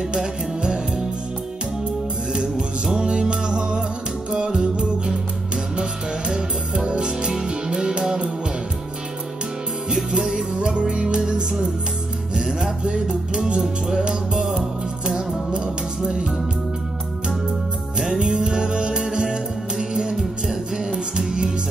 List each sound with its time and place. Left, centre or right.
0.1 s music: right
2.3 s music: centre
10.1 s music: centre
10.8 s music: right
12.4 s music: centre
16.0 s music: right
17.9 s music: centre